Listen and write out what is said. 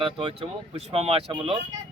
రథోత్సవం పుష్పమాసములో.